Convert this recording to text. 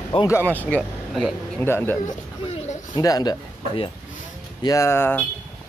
Oh enggak, Mas, enggak. Enggak. Enggak. Iya. Ya.